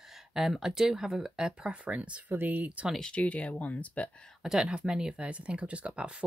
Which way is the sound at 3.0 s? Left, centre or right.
Left.